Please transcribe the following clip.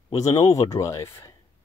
with an overdrive.